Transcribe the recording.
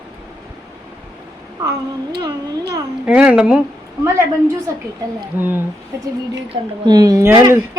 എങ്ങനെയുണ്ടമ്മു? അമ്മ lemon juice ഒക്കെ ഇട്ടല്ലേ? മറ്റേ വീഡിയോ കണ്ട. ഞാൻ.